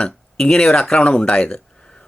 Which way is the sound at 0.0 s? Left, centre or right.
Centre.